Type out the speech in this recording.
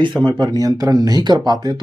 समय पर नियंत्रण नहीं कर पाते।